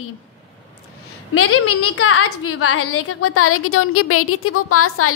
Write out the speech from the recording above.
मेरी मिनी का आज विवाह है। लेखक बता रहे कि जो उनकी बेटी थी वो 5 साल।